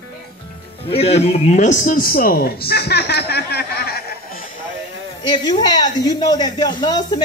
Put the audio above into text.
With that mustard sauce. If you have, then you know that Velt loves to make.